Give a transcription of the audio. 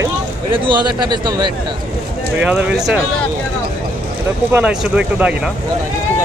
এটা 2000 টাকা বেচতাম ভাই একটা। 2000 বেচছেন? এটা পোকা নাই, শুধু একটু দাগি না?